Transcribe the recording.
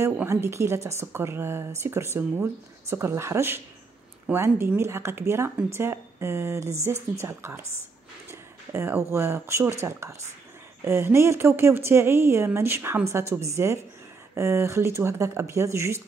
وعندي كيله تاع سكر، سكر semoule، سكر الحرش، وعندي ملعقة كبيرة نتاع ال zeste نتاع القارص أو قشور تاع القارص. هنايا الكاوكاو تاعي مانيش محمصاتو بزاف، خليته هكذاك أبيض juste.